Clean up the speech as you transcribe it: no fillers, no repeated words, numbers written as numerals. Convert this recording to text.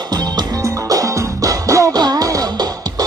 โยกไป